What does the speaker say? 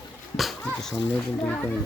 সামনে।